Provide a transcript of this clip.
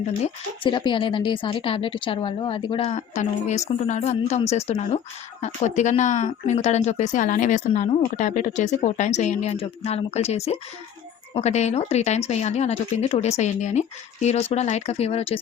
ఉంటుంది. సిరప్ ఇవ్వలేదండి ఈసారి, ట్యాబ్లెట్ ఇచ్చారు వాళ్ళు. అది కూడా తను వేసుకుంటున్నాడు, అంతా ఉంచేస్తున్నాడు. కొద్దిగా మింగుతాడని చెప్పేసి అలానే వేస్తున్నాను. ఒక ట్యాబ్లెట్ వచ్చేసి 4 టైమ్స్ వేయండి అని చెప్పి 4 ముక్కలు చేసి ఒక డేలో 3 టైమ్స్ వేయాలి అలా చెప్పింది. 2 డేస్ వేయండి అని. ఈ రోజు కూడా లైట్గా ఫీవర్ వచ్చేసి.